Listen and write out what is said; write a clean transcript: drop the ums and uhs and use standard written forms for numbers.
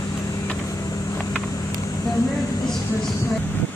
The word is for spread.